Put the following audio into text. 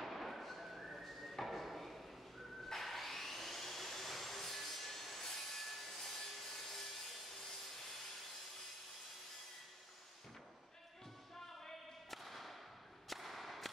7 foot sticks, 8 inches.